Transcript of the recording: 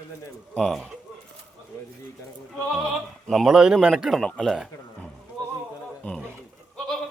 ആ, നമ്മളതിന് മെനക്കെടണം അല്ലേ?